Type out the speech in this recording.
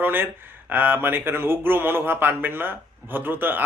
ধরনের মানে কারণ উগ্র মনোভাব আনবেন না, ভদ্রতা।